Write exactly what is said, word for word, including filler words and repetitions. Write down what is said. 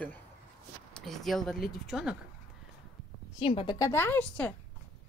Сделала для девчонок. Симба, догадаешься?